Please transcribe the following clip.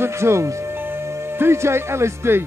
And twos. DJ LSD.